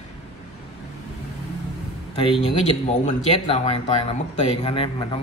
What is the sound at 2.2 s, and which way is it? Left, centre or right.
Speech, centre.